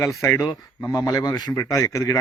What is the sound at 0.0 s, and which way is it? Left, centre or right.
Speech, left.